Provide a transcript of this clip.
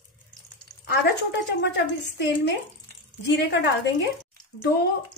आधा छोटा चम्मच अब इस तेल में जीरे का डाल देंगे। 2